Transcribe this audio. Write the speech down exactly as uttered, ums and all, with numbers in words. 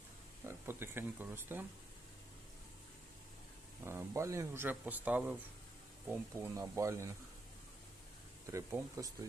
Так, потихеньку росте. Балінг вже поставив помпу на балінг. Три помпи стоїть.